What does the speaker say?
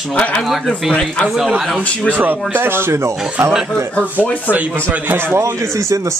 I wouldn't have known she was a porn star. Professional. I like that. Her boyfriend was So you prefer the As long as he's in the